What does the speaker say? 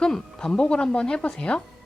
반복을 한번 해보세요.